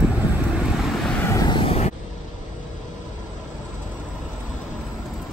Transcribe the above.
(no speech)